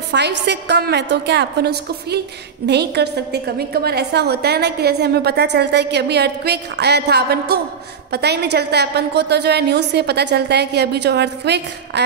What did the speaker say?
5 से कम है तो क्या अपन उसको फील नहीं कर सकते। कभी कभार ऐसा होता है ना कि जैसे हमें पता चलता है कि अभी अर्थक्वेक आया था, अपन को पता ही नहीं चलता है, अपन को तो जो है न्यूज़ से पता चलता है कि अभी जो अर्थक्वेक आया।